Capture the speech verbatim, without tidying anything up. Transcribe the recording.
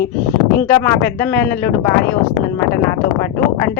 ఇంకా మా పెద్ద మేనల్లుడు భార్య వస్తుందన్నమాట నాతో పాటు. అంటే.